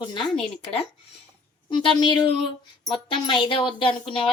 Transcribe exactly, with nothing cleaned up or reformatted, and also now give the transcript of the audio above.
నేను ఇక్కడ. ఇంకా మీరు మొత్తం మైదా వద్దు అనుకునే.